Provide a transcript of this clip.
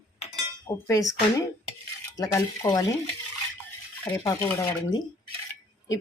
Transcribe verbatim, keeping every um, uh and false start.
ఉప్పు వేసుకొని ఇట్లా కలుపుకోవాలి. కరివేపాకు కూడా పడింది.